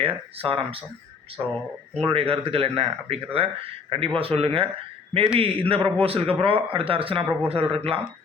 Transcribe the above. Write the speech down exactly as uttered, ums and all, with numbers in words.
சாராம்சம். ஸோ உங்களுடைய கருத்துக்கள் என்ன அப்படிங்கிறத கண்டிப்பாக சொல்லுங்கள். மேபி இந்த ப்ரப்போசலுக்கு அப்புறம் அடுத்த அர்ச்சனா ப்ரப்போசல் இருக்கலாம்.